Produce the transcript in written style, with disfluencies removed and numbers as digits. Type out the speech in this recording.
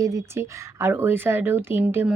দিচ্ছি। আর ওই সাইডেও তিনটে।